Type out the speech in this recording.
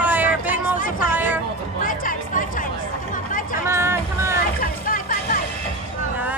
Big multiplier. 5 times, 5 times. Come on, 5 times. Come on, come on. 5 times, 5, 5, 5.